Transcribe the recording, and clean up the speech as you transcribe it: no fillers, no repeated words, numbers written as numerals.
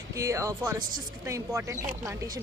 कि फॉरेस्ट्स कितना इंपॉर्टेंट है, प्लांटेशन।